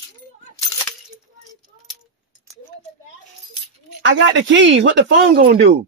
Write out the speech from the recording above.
I got the keys. What the phone gonna do?